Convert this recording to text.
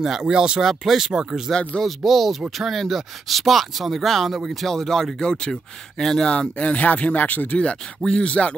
That. We also have Placemarkers that those bowls will turn into spots on the ground that we can tell the dog to go to and have him actually do that. We use that.